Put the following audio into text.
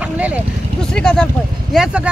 सांगलेले. दुसरी गजाल पळय, हे सगळें.